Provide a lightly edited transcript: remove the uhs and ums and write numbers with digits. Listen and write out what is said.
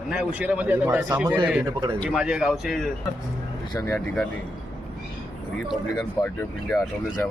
नाही, उशिरा म्हणजे आता त्या दिवशी बोलले की माझे गावचे स्टेशन या ठिकाणी Republican party of India Athawale.